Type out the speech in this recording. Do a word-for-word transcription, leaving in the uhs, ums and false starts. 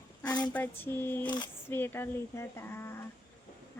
અને પછી સ્વેટર લીધા હતા.